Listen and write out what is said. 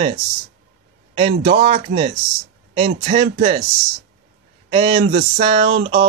And darkness and tempest and the sound of